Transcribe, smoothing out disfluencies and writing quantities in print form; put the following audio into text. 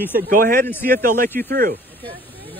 He said, go ahead and see if they'll let you through. Okay.